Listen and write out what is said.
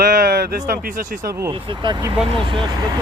Але десь там 50-60 було. Если так ебанулся, я ж.